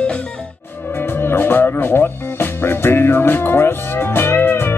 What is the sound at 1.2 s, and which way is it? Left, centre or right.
Music, left.